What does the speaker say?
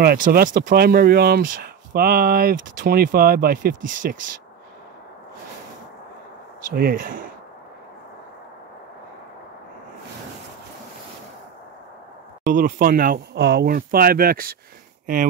All right, so that's the primary arms, 5 to 25 by 56. So yeah. A little fun now. We're in 5X and